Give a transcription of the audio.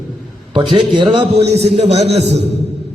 പക്ഷേ കേരള പോലീസിന്റെ വയർലെസ്.